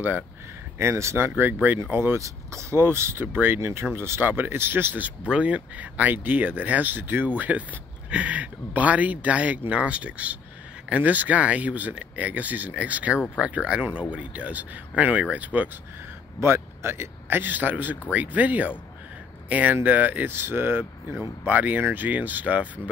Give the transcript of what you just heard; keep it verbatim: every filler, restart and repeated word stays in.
That. And it's not Gregg Braden, although it's close to Braden in terms of style, but it's just this brilliant idea that has to do with body diagnostics. And this guy, he was an, I guess he's an ex-chiropractor. I don't know what he does. I know he writes books, but uh, I just thought it was a great video. And uh, it's, uh, you know, body energy and stuff.